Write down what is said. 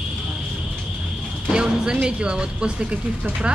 Я уже заметила, вот после каких-то фраз.